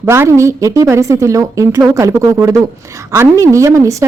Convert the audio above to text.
వారిని ఎట్టి పరిస్థితుల్లో ఇంట్లో కలుపుకోకూడదు. అన్ని నియమ నిష్ట.